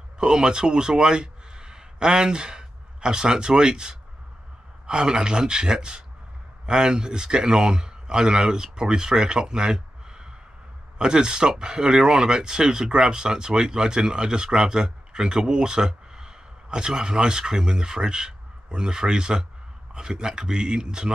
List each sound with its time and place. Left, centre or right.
0.2 s speech: right